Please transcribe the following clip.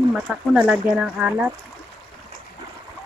Mata ko nalagyan ng alat.